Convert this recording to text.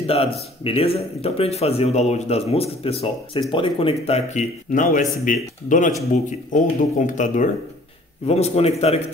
Dados, beleza? Então, para a gente fazer o download das músicas, pessoal, vocês podem conectar aqui na USB do notebook ou do computador. Vamos conectar aqui.